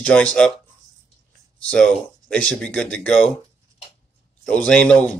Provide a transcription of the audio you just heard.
Joints up, so they should be good to go. Those ain't no